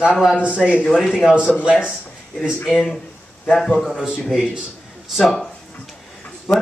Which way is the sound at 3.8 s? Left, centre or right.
Centre.